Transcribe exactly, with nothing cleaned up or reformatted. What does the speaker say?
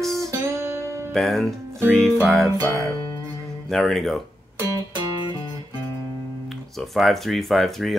Bend, three, five, five. Now we're gonna go. So five, three, five, three.